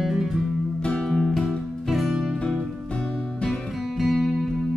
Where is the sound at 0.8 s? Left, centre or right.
Centre.